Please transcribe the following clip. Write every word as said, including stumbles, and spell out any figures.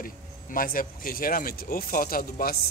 Mas é porque geralmente ou falta adubação.